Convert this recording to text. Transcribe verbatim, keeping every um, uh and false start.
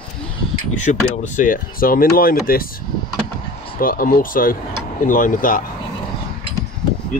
You should be able to see it. So I'm in line with this, but I'm also in line with that. You